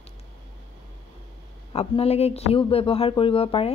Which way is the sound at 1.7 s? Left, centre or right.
Left.